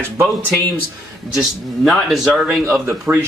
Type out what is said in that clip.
Both teams just not deserving of the pre.